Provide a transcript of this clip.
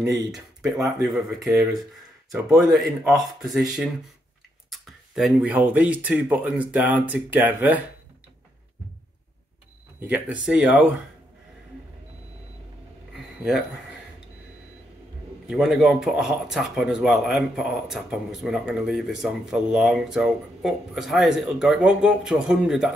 Need, a bit like the other Vokera's. So boiler in off position. Then we hold these two buttons down together. You get the CO. Yeah. You want to go and put a hot tap on as well. I haven't put a hot tap on because we're not going to leave this on for long. So up as high as it'll go. It won't go up to 100.